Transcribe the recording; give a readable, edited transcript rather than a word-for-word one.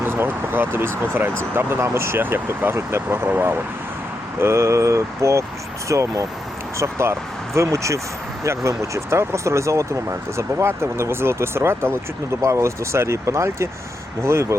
Зможуть показати в лізі конференції. Там Динамо ще, як то кажуть, не програвало. По цьому Шахтар вимучив, як вимучив, треба просто реалізовувати моменти, забивати. Вони возили той Сервет, але чуть не додавались до серії пенальті, могли і.